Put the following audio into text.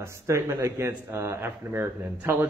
A statement against African American intelligence.